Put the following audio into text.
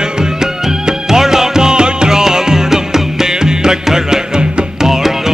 வளமாய் திராவிட முன்னேற்ற கழகம் வாழ்க.